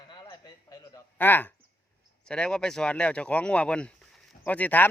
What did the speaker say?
แสดงว่าไปสอนแล้วเจ้าของงัวเพิ่น ว่าสิถาม